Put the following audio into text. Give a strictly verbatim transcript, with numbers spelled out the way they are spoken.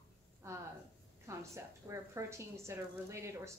uh, concept, where proteins that are related or